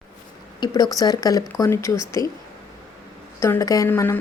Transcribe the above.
ఇప్పుడు ఒకసారి కలుపుకొని చూస్తే దొండకాయను మనం.